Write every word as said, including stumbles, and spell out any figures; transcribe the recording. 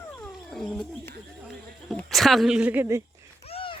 ছাগলগুলোকে দে।